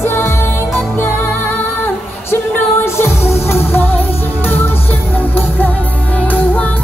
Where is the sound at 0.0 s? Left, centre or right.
Left.